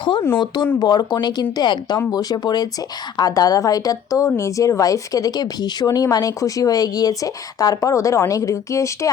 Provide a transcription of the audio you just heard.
নতুন বর কনে কিন্তু একদম বসে পড়েছে। আর দাদাভাইটার তো নিজের ওয়াইফকে দেখে ভীষণই মানে খুশি হয়ে গিয়েছে। তারপর ওদের অনেক রিকোয়েস্টে।